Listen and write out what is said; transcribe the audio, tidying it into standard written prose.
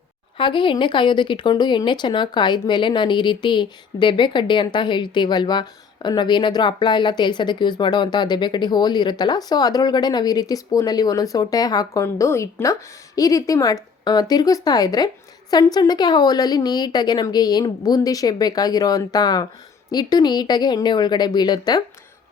ಹಾಗೆ ಎಣ್ಣೆ ಕಾಯೋದಕ್ಕೆ ಇಟ್ಕೊಂಡು ಎಣ್ಣೆ ಚೆನ್ನಾಗಿ ಕಾಯ್ದ ಮೇಲೆ ನಾನು ಈ ರೀತಿ ದೆಬೆ ಕಡ್ಡಿ ಅಂತ ಹೇಳ್ತೀವಲ್ವ, ನಾವೇನಾದರೂ ಹಪ್ಳ ಎಲ್ಲ ತೇಲ್ಸೋದಕ್ಕೆ ಯೂಸ್ ಮಾಡೋ ಅಂಥ ದೆಬೆ ಕಡ್ಡಿ ಹೋಲ್ ಇರುತ್ತಲ್ಲ, ಸೊ ಅದರೊಳಗಡೆ ನಾವು ಈ ರೀತಿ ಸ್ಪೂನಲ್ಲಿ ಒಂದೊಂದು ಸೋಟೆ ಹಾಕ್ಕೊಂಡು ಹಿಟ್ಟನ್ನ ಈ ರೀತಿ ತಿರುಗಿಸ್ತಾ ಇದ್ದರೆ ಸಣ್ಣ ಸಣ್ಣಕ್ಕೆ ಆ ಹೋಲಲ್ಲಿ ನೀಟಾಗಿ ನಮಗೆ ಏನು ಬೂಂದಿ ಶೇಪ್ ಬೇಕಾಗಿರೋ ಅಂಥ ಹಿಟ್ಟು ನೀಟಾಗಿ ಎಣ್ಣೆ ಒಳಗಡೆ ಬೀಳುತ್ತೆ.